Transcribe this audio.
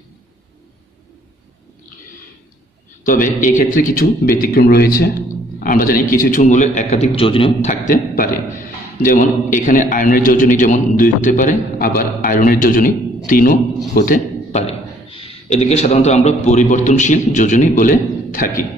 তবে এক্ষেত্রে কিছু ব্যতিক্রম রয়েছে। আমরা জানি কিছু কিছু মৌলের একাধিক যোজনী থাকতে পারে, যেমন এখানে আয়রনের যোজনী যেমন 2 হতে পারে, আবার আয়রনের যোজনী 3ও হতে পারে। এদিকে সাধারণত আমরা পরিবর্তনশীল যোজনী বলে থাকি।